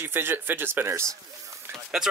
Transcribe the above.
Fidget spinners. That's